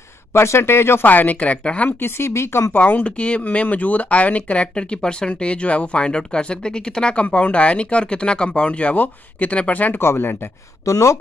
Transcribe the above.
Percentage of ionic character, हम किसी भी कंपाउंड के में मौजूद आयोनिक करैक्टर की परसेंटेज जो है वो फाइंड आउट कर सकते हैं कि कितना कंपाउंड आयोनिक है और कितना कंपाउंड जो है वो कितने परसेंट कोवलेंट है। तो नो।